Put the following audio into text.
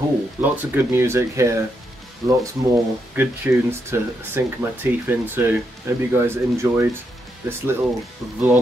Cool. Lots of good music here. Lots more good tunes to sink my teeth into. Hope you guys enjoyed this little vlog.